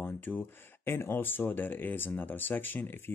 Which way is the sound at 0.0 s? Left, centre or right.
Left.